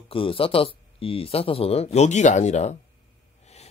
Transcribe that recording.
이 SATA선을 여기가 아니라.